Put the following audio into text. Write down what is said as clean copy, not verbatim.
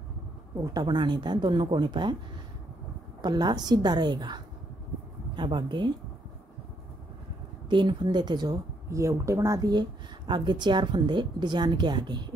उल्टा बनाने तक दोनों कोने पर पल्ला सीधा रहेगा। अब आगे 3 फंदे थे जो ये उल्टे बना दिए, आगे 4 फंदे डिजाइन के आगे।